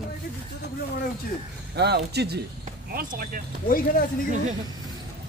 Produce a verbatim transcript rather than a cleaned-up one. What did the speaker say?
জুতো খুলে মারা উচিত। হ্যাঁ, উচিত যে। ওইখানে আছে নাকি?